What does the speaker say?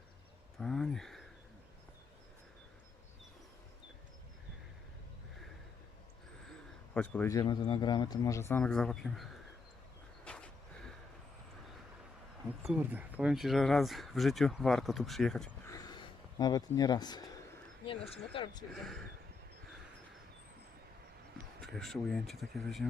Panie. Chodź, podejdziemy, to nagramy, to może zamek załapiemy. O kurde, powiem Ci, że raz w życiu warto tu przyjechać. Nawet nie raz. Nie no, jeszcze motorem przyjedziemy. Czekaj, jeszcze ujęcie takie weźmiemy.